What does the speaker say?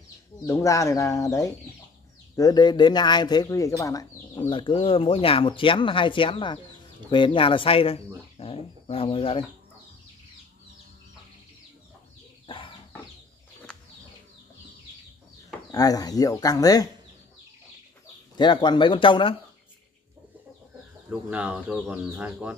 Đúng ra thì là đấy, cứ đến nhà ai thế quý vị các bạn ạ, là cứ mỗi nhà một chén hai chén là về đến nhà là say thôi. Đấy, vào mời ra đây. Ai giải rượu căng thế. Thế là còn mấy con trâu nữa? Lúc nào tôi còn hai con.